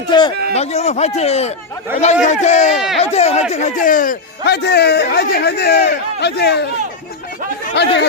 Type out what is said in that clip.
화이팅! 나경원 화이팅! 화이팅! 화이팅! 화이팅! 화이팅! 화이팅! 화이팅! 화이팅! 화이팅! 화이팅!